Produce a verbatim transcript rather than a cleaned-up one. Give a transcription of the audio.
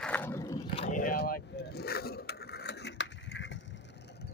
Yeah, I like that.